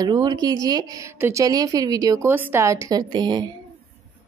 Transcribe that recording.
ज़रूर कीजिए। तो चलिए फिर वीडियो को स्टार्ट करते हैं।